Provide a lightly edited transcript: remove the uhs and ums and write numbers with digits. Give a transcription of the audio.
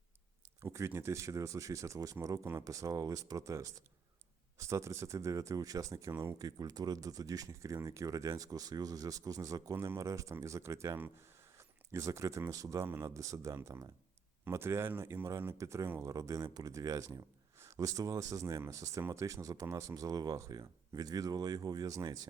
У квітні 1968 року написала лист-протест 139 учасників науки і культури до тодішніх керівників Радянського Союзу у зв'язку з незаконним арештом і закриттям і закритими судами над дисидентами. Матеріально і морально підтримувала родини політв'язнів, листувалася з ними, систематично з Опанасом Заливахою, відвідувала його у в'язниці.